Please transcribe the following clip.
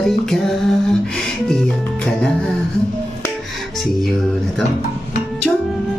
Rica, iyak ka na. See you na to. Choo!